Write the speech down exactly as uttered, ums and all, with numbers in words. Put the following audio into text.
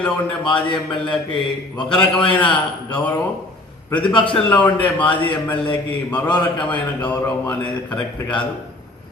ఉండే మాజీ ఎమ్మెల్యేకి ఒక రకమైన గౌరవం, ప్రతిపక్షంలో ఉండే మాజీ ఎమ్మెల్యేకి మరో రకమైన గౌరవం అనేది కరెక్ట్ కాదు.